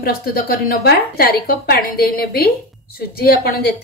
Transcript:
ପ୍ରସ୍ତୁତ କରିନେବା। 4 କପ୍ ପାଣି ଦେଇନେବି। ସୁଜି ଆପଣ ଯେତିକି।